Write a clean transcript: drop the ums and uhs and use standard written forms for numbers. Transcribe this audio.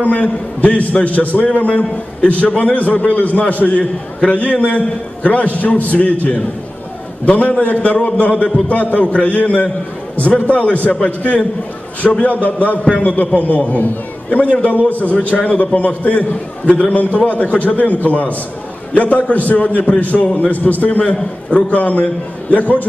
Дійсно щасливими, і щоб вони зробили з нашої країни кращу в світі. До мене, як народного депутата України, зверталися батьки, щоб я надав певну допомогу. І мені вдалося, звичайно, допомогти відремонтувати хоч один клас. Я також сьогодні прийшов не з пустими руками. Я хочу